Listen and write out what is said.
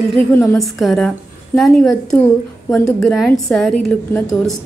ಎಲ್ರಿಗೂ ನಮಸ್ಕಾರ. ನಾನಿವತ್ತು ಒಂದು ಗ್ರ್ಯಾಂಡ್ ಸ್ಯಾರಿ ಲುಕ್ನ ತೋರಿಸ್ತೀನಿ.